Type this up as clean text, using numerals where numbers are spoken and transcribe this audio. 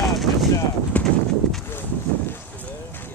Good job.